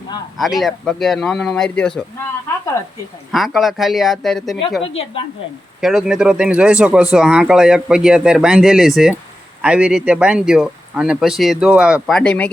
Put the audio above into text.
આગલે પગે નોંધણું મારી દો છો? ના, હાકળ જ તે ખાલી. હાંકળા ખાલી આ અત્યારે તમે એક પગે જ બાંધવાની. ખેડૂત મિત્રો, તમે જોઈ શકો છો, હાંકળા એક પગે અત્યારે બાંધેલી છે. આવી રીતે બાંધી દો અને પછી દોવા પાડી.